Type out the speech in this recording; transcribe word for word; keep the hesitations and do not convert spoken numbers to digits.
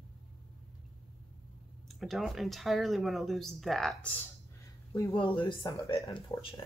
I don't entirely want to lose that. We will lose some of it, unfortunately.